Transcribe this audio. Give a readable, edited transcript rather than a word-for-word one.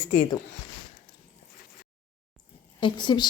ചെയ്തു. എക്സിബിഷൻ.